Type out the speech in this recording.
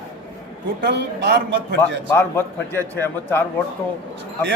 Total 12 મત ફરજિયાત છે. 12 મત ફરજિયાત છે, એમાં ચાર વોટ તો. બે.